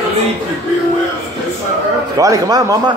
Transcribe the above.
Scarlett, come on, mama.